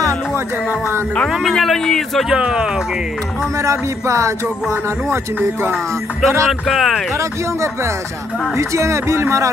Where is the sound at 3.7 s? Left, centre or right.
Right.